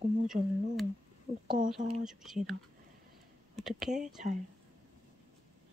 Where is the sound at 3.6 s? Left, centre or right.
Centre.